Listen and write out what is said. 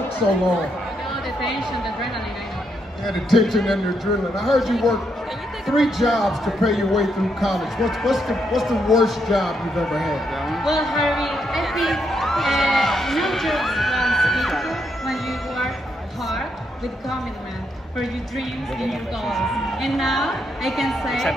So long? I know the tension, the adrenaline, I know. Yeah, the tension and the adrenaline. I heard you work 3 jobs to pay your way through college. What's the worst job you've ever had? Well, Harvey, I think no job was difficult when you work hard with commitment for your dreams and your goals. And now I can say